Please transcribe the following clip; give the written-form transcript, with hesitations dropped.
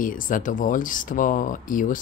Zadovoljstvo i.